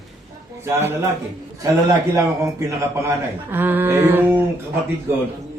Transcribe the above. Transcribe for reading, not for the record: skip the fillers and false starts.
Sa lalaki. Sa lalaki lang ako ang pinakapanganay. Ah. Eh, yung kapatid ko,